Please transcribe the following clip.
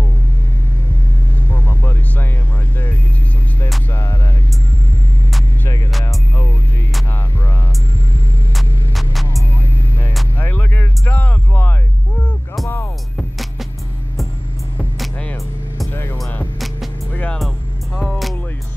It's for my buddy Sam right there. Get you some step side action. Check it out. OG hot rod. Damn. Hey, look, there's John's wife. Woo, come on. Damn, check them out. We got them. Holy